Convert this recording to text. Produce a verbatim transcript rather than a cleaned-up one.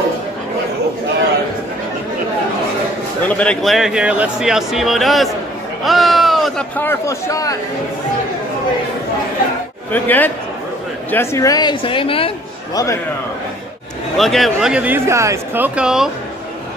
A little bit of glare here. Let's see how Sibo does. Oh, it's a powerful shot. Good, good. Jesse Reyes, hey man. Love it. Look at look at these guys. Coco.